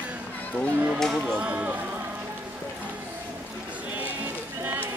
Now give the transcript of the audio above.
どういうものには送る。